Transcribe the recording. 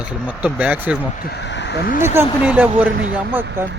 అసలు మొత్తం back side మొత్తం అన్ని కంపెనీలే. ఊరిని అమ్మ.